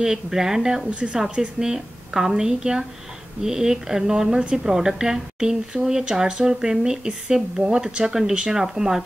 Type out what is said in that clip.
ये एक ब्रांड है, उस हिसाब से इसने काम नहीं किया। ये एक नॉर्मल सी प्रोडक्ट है। 300 या 400 रुपये में इससे बहुत अच्छा कंडीशनर आपको मार्केट।